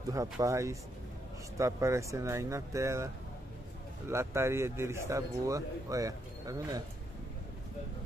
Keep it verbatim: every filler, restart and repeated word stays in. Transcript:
Do rapaz está aparecendo aí na tela. A lataria dele está boa. Olha, tá vendo?